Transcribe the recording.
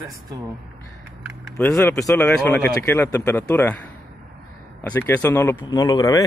Esto. Pues esa es la pistola, guys, con la que chequé la temperatura. Así que esto no lo grabé.